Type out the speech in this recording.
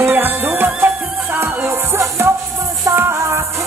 ยงดวงก็ถึงซาอุยกมือสาธุ